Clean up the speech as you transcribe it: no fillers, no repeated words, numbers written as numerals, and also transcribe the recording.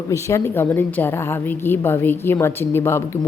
విషయాన్ని గమనించారా? హవికి, భవికి, మా చిన్ని బాబుకి.